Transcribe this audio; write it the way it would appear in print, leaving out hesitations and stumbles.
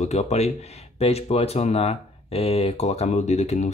Aqui o aparelho pede para eu adicionar, colocar meu dedo aqui no